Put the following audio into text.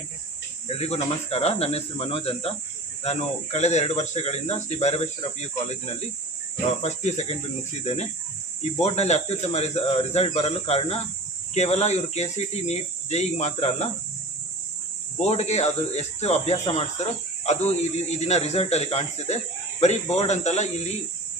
ಎಲ್ರಿಗೂ ನಮಸ್ಕಾರ. ನನ್ನ ಹೆಸರು ಮನೋಜ್ ಅಂತ. ನಾನು ಕಳೆದ 2 ವರ್ಷಗಳಿಂದ ಶ್ರೀ ಭೈರವೇಶ್ವರ PU ಕಾಲೇಜಿನಲ್ಲಿ first PU, second PU ಮುಗಿಸಿದ್ದೇನೆ. ಈ ಬೋರ್ಡ್ನಲ್ಲಿ ಅತ್ಯುತ್ತಮ ರಿಸಲ್ಟ್ ಬರಲು ಕಾರಣ ಕೇವಲ ಇವರು KCET, neat, ಜೆಇಗೆ ಮಾತ್ರ ಅಲ್ಲ, ಬೋರ್ಡ್ಗೆ ಅದು ಎಷ್ಟು ಅಭ್ಯಾಸ ಮಾಡಿಸ್ತಾರೋ ಅದು ಈ ದಿನ ರಿಸಲ್ಟಲ್ಲಿ ಕಾಣಿಸ್ತಿದೆ. ಬರೀ ಬೋರ್ಡ್ ಅಂತಲ್ಲ, ಇಲ್ಲಿ.